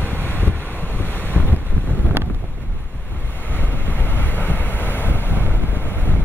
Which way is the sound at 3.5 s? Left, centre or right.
Left.